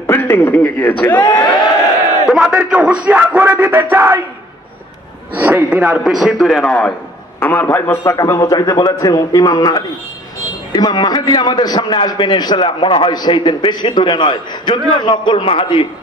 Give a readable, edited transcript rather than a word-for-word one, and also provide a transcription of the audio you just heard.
Building ভেঙে গিয়েছিল। তোমাদেরকে হুঁশিয়ার করে দিতে চাই, সেই দিন আর বেশি দূরে নয়। আমার ভাই মোস্তাক আহমেদ মুজাহিদ বলেছেন ইমাম মাহাদি আমাদের সামনে আসবেন ইনশাআল্লাহ। মনে হয় সেই দিন বেশি দূরে নয়, যদিও নকল মাহাদি।